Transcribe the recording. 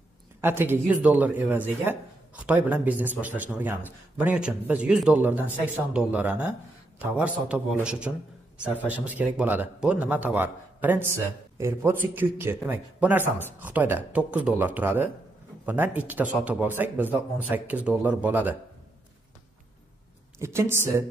Atigi 100 dollar evaziga Xitoy bilan biznes boshlashni o'rganamiz. Buning uchun biz 100 dollardan 80 dollarini tovar sotib olish uchun sarflashimiz kerak bo'ladi. Bu nima tovar? Birinchisi AirPods 2.2. Demak, bu narsamiz Xitoyda 9 dollar turadi. Bundan ikkita sotib olsak, bizda 18 dollar bo'ladi. Ikkinchisi.